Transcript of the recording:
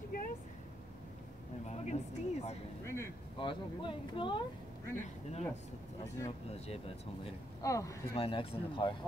You guys? Fucking skis. Oh, it's all good. Wait, you feel alright? Brendan. You know, I was gonna open the J, but it's home later. Oh. Because my neck's in the car.